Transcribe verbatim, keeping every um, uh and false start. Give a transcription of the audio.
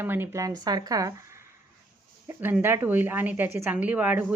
मनी प्लांटसारखा घनदाट होईल आणि त्याची चांगली वाढ होईल.